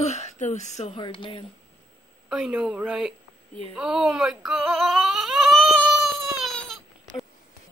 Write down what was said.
That was so hard, man. I know, right? Yeah. Oh my god!